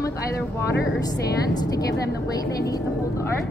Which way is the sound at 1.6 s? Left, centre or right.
Left.